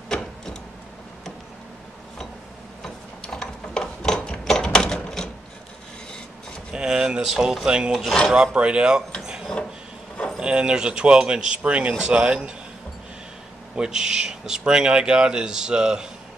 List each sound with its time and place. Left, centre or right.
2.8 s tick-tock: centre
6.7 s a sound: centre
7.2 s speech: centre
7.9 s speech: centre
8.3 s speech: centre
10.4 s speech: centre
13.7 s speech: centre